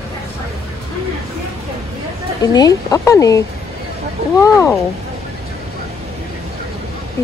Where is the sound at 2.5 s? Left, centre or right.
Centre.